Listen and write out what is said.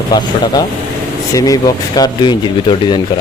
500 টাকা। Semi box কাঠ 2 ইঞ্চির ভিতর ডিজাইন করা।